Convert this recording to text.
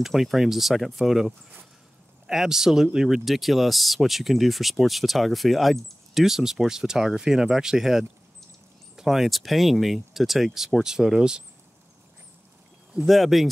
20 frames a second photo. Absolutely ridiculous what you can do for sports photography. I do some sports photography, and I've actually had clients paying me to take sports photos. That being